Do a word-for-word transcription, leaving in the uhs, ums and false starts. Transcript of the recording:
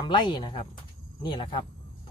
ไร่นะครับ นี่แหละครับ